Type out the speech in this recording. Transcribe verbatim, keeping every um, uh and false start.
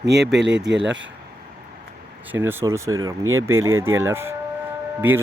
Niye belediyeler? Şimdi soru soruyorum. Niye belediyeler bir